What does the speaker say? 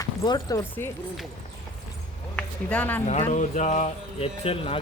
Board ತೋರಿಸಿ. ನಿಧಾನ ನಿಧಾನ. ನಾಡೋಜ HL.